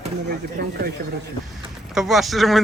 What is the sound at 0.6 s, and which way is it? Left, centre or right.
Speech, right.